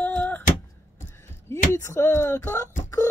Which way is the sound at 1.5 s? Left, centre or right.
Left.